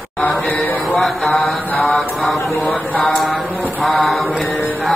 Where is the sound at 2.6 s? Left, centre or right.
Centre.